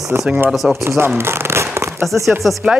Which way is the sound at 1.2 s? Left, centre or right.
Right.